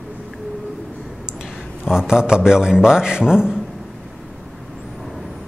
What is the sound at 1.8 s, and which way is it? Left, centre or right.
A man's voice, centre.